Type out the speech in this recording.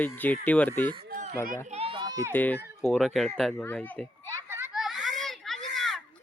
जेटीवरती बघा, इथे पोरं खेळतायत बघा इथे.